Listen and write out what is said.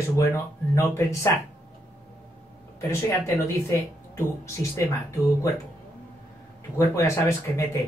Es bueno no pensar. Pero eso ya te lo dice tu sistema, tu cuerpo. Tu cuerpo ya sabes que mete.